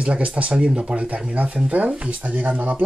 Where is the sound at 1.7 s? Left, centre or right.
Right.